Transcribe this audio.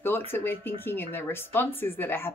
Thoughts that we're thinking and the responses that are happening.